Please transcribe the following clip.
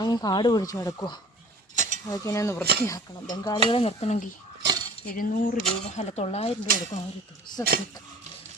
കാട് പിടിച്ച് കിടക്കുക. അതൊക്കെ ഒന്ന് വൃത്തിയാക്കണം. ബംഗാളികളെ നിർത്തണമെങ്കിൽ 700 രൂപ, അല്ല 900 രൂപ എടുക്കണം ഒരു ദിവസത്തേക്ക്.